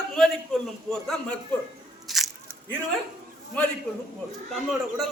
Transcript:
மோதிக்கொள்ளும் போர் தான் மற்போர். இருவர் மோதிக்கொள்ளும் போர். தன்னோட உடல்.